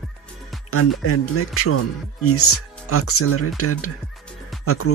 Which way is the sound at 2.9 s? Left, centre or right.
Left.